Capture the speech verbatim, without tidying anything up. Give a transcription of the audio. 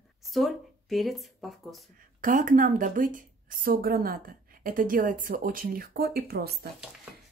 Соль, перец по вкусу. Как нам добыть сок граната? Это делается очень легко и просто.